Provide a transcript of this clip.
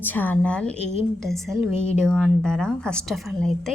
Channel. ఏంటి అసలు video అంటారా? First of all అయితే.